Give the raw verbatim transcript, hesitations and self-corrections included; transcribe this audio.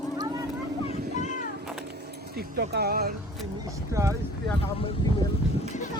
TikToker star Istiaq Ahmed female.